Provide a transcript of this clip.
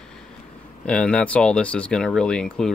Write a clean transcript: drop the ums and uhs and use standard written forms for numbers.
And that's all this is going to really include.